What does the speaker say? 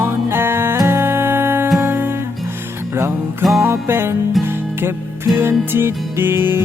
อนแอ เราขอเป็นแค่เพื่อนที่ดี